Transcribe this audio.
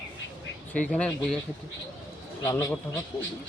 সেইখানে বইয়া খেতে রান্না করতে পারতো।